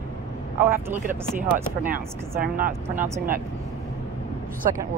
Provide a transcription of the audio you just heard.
I'll have to look it up to see how it's pronounced, because I'm not pronouncing that second word.